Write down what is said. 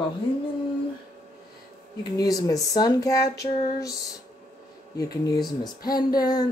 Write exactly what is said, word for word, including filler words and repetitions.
Bohemian. You can use them as sun catchers. You can use them as pendants.